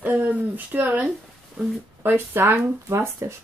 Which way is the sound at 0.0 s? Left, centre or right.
Right.